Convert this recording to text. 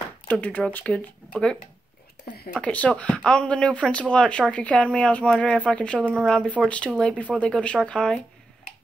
Don't do drugs, kids. Okay? Okay, so I'm the new principal at Shark Academy. I was wondering if I can show them around before it's too late, before they go to Shark High.